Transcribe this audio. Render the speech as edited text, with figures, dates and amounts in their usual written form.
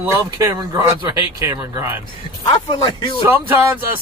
Love Camryn Grimes or hate Camryn Grimes. I feel like he was, Sometimes I